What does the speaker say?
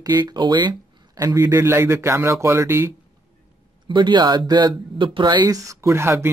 Cake away, and we did like the camera quality. But yeah, the price could have been